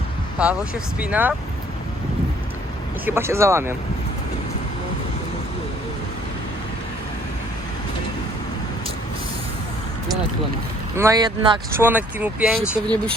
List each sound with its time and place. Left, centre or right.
0.3 s speech: centre
3.1 s speech: centre
10.9 s speech: centre